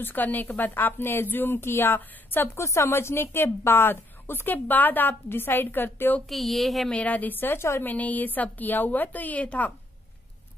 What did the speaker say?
करने के बाद आपने एज्यूम किया, सब कुछ समझने के बाद उसके बाद आप डिसाइड करते हो कि ये है मेरा रिसर्च और मैंने ये सब किया हुआ है, तो ये था।